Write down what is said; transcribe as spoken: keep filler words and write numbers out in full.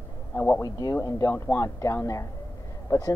and what we do and don't want down there. But since